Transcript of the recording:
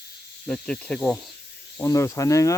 몇 개 캐고 오늘 산행은.